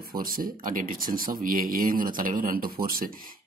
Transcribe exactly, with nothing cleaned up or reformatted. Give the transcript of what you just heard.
Force at a distance of A. ஏங்கிற தொலைவில் ரெண்டு ஃபோர்ஸு.